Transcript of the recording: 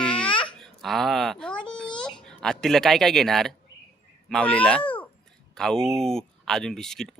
हा, आत्तीला काय काय घेणार? माऊलीला खाऊ, अजून बिस्किट.